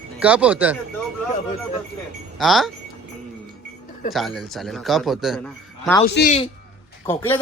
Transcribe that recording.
Cup होत. हा, चालेल चालेल, कप होत. मावशी खोकले.